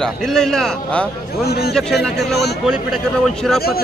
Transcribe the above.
ಇಲ್ಲ ಇಲ್ಲ, ಒಂದು ಇಂಜೆಕ್ಷನ್ ಹಾಕಿರಲ್ಲ, ಒಂದು ಕೋಳಿ ಪಿಡ ಹಾಕಿರಲ್ಲ, ಒಂದು ಶಿರಾಪ್.